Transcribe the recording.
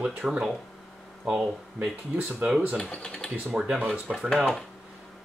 Lit terminal, I'll make use of those and do some more demos, but for now,